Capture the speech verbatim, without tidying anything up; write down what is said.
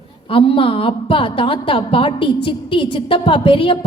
அம்மா, அப்பா, தாத்தா, பாட்டி, சித்தி, சித்தப்பா, பெரியப்பா.